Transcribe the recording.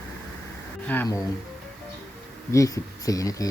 5 โมง 24 นาที